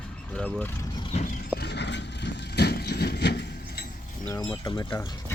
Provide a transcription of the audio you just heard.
બરાબર. અને આમાં ટમેટા.